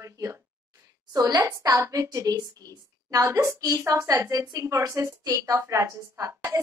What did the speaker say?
Here. So let's start with today's case. Now this case of Sajjan Singh versus State of Rajasthan.